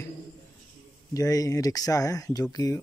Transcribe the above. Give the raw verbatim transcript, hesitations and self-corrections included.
जो है रिक्शा है जो कि।